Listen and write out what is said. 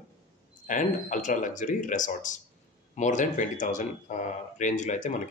And ultra luxury resorts more than 20,000 రేంజ్లో అయితే మనకి.